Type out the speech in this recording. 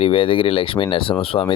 Vedagiri Lakshmi Narasimhaswamy.